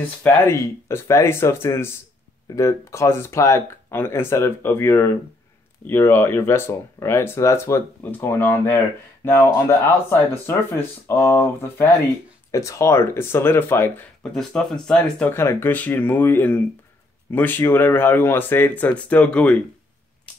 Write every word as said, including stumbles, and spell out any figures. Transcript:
This fatty, this fatty substance that causes plaque on the inside of, of your your uh, your vessel, right? So that's what, what's going on there. Now on the outside, the surface of the fatty, it's hard, it's solidified, but the stuff inside is still kind of gushy and mooey and mushy or whatever, however you want to say it. So it's still gooey.